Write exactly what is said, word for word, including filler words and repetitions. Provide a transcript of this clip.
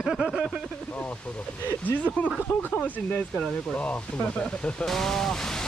ああ、そうだそうだ。地蔵の顔かもしれないですからね、これ。ああ、すみません。あ。